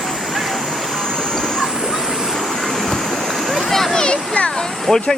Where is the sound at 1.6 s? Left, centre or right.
Centre.